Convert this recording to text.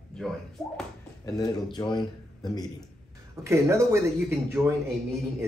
Join. And then it'll join the meeting. Okay, another way that you can join a meeting